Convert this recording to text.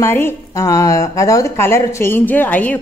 மாதிரி அதாவது colour change ஆகி.